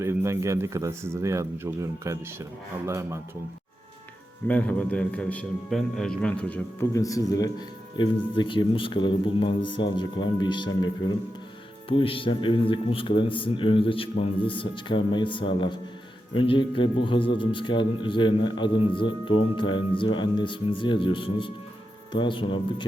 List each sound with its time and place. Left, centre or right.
0.0 s speech: centre
4.4 s a man's voice: centre